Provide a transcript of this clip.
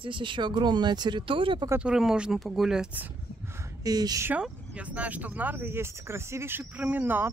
Здесь еще огромная территория, по которой можно погулять. И еще я знаю, что в Нарве есть красивейший променад.